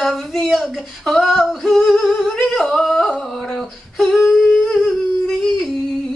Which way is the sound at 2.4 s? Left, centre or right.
Centre.